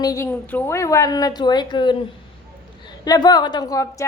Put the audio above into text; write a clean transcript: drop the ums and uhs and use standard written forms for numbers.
นี่ยิ่งสวยวันนะสวยเกิน และพ่อก็ต้องขอบใจ